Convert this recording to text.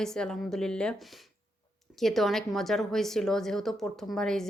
হয়েছে আলহামদুলিল্লাহ। খেতে অনেক মজার হয়েছিল, যেহেতু প্রথমবার এই।